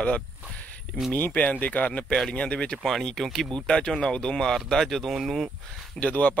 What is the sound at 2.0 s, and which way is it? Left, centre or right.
Speech, centre.